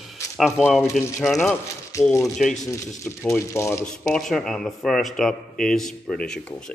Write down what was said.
Half my army didn't turn up. All of Jason's is deployed by the spotter, and the first up is British, of course.